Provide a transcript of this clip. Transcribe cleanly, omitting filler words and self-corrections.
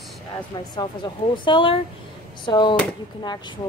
As myself as a wholesaler, so you can